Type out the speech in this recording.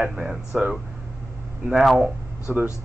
Admin. So now, so there's